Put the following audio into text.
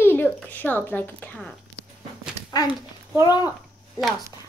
Look sharp like a cat. And for our last pack.